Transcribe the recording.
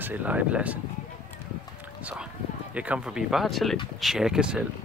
Se legepladsen. Så jeg kom forbi bare til at tjekke selv.